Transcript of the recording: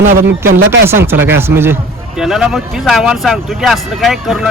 आता मग त्यांना काय सांगचाला काय असं म्हणजे? त्यांना मग तीच आव्हान सांगतो की असलं काय करू नका.